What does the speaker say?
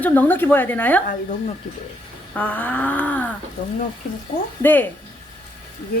좀 넉넉히 부어야 되나요? 아, 넉넉히 부어요. 아, 넉넉히 붓고 네. 이게.